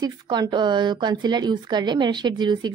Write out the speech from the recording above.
6 concealer use कर रहे हैं, मेरा शेड 06।